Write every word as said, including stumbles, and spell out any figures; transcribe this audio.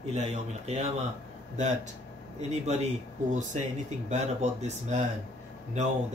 Ila yawm al-qiyamah, that anybody who will say anything bad about this man, know.